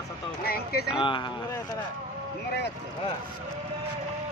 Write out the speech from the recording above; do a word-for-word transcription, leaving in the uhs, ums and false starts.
ಹಾಂ ಹಾಂ.